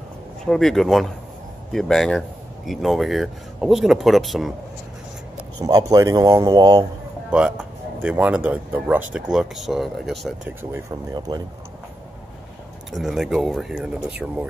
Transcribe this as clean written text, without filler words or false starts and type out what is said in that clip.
So it'll be a good one. Be a banger. Eating over here. I was going to put up some uplighting along the wall, but they wanted the rustic look, so I guess that takes away from the uplighting. And then they go over here into this room over